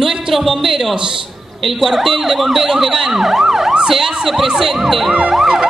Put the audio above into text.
Nuestros bomberos, el cuartel de bomberos de GAN, se hace presente.